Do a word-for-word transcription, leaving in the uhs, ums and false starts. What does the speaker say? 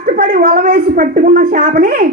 కష్టపడి వల వేసి పట్టుకున్న చేపని.